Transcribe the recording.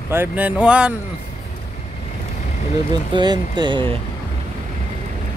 591 11:20.